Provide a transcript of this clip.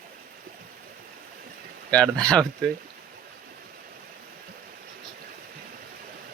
काढदा लावतोय.